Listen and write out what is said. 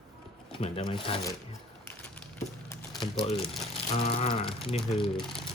เหมือนจะไม่ใช่ เป็นตัวอื่น นี่คือ